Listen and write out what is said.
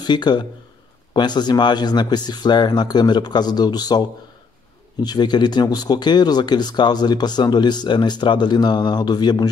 Fica com essas imagens, né, com esse flare na câmera por causa do sol. A gente vê que ali tem alguns coqueiros, aqueles carros ali passando ali na estrada ali na rodovia.